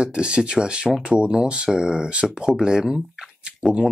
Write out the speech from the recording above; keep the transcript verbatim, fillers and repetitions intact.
Cette situation, tournons ce, ce problème au monde.